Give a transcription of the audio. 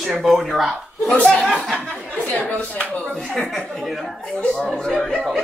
Rochambeau and you're out. Rochambeau. He said Rochambeau. You know? Or whatever you call it.